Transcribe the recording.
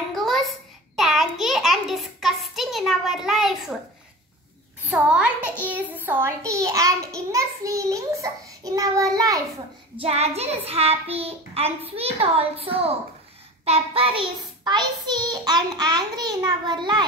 Mangoes tangy and disgusting in our life. Salt is salty and inner feelings in our life. Jaggery is happy and sweet also. Pepper is spicy and angry in our life.